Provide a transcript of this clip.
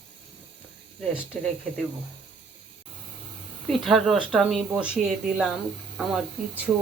রেস্টে রেখে দেব। পিঠার রসটা আমি বসিয়ে দিলাম। আমার কিছু।